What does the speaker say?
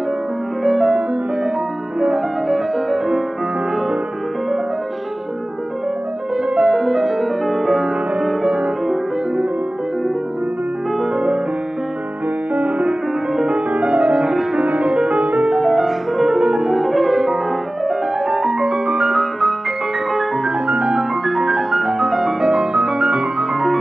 (no speech)